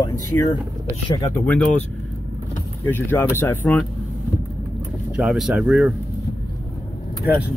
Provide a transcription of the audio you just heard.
Buttons here. Let's check out the windows. Here's your driver's side front, driver's side rear, passenger.